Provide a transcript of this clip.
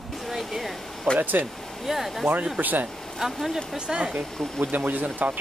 He's right there. Oh, that's him. Yeah, that's 100%. 100%. Okay, cool. Well, then we're just gonna talk to